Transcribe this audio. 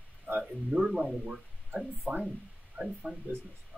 In your line of work, how do you find business?